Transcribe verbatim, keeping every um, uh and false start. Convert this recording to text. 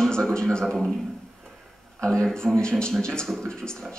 Za godzinę zapomnimy. Ale jak dwumiesięczne dziecko ktoś przestraszy,